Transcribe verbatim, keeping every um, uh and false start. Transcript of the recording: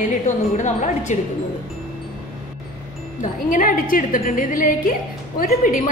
ഇട്ട് ഒന്നും കൂടി നമ്മൾ അടിച്ചെടുക്കുന്നത്. ഇതാ ഇങ്ങനെ അടിച്ചെടുത്തിട്ടുണ്ട്. ഇതിലേക്ക് ഒരു പിടി